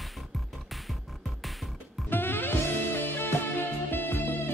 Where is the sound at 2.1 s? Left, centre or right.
Left.